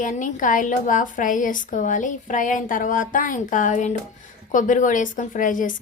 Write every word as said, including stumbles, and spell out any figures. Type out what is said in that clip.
ఇవన్నీ ఇంకా ఆయిల్లో బాగా ఫ్రై చేసుకోవాలి. ఫ్రై అయిన తర్వాత ఇంకా ఎండు కొబ్బరి కూడా వేసుకొని ఫ్రై చేసుకోవాలి.